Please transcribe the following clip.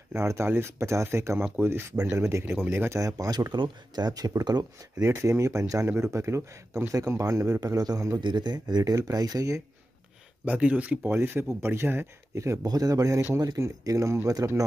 ना 48-50 से कम आपको इस बंडल में देखने को मिलेगा। चाहे आप 5 फुट का लो, चाहे आप 6 फुट का लो, रेट सेम ही है, 95 रुपये किलो, कम से कम 92 रुपये किलो तक हम लोग दे देते हैं। रिटेल प्राइस है ये। बाकी जो इसकी पॉलिश है वो बढ़िया है, ठीक है, बहुत ज़्यादा बढ़िया नहीं कहूँगा, लेकिन एक नंबर मतलब।